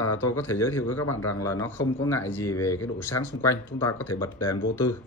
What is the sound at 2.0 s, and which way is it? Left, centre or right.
Speech, centre.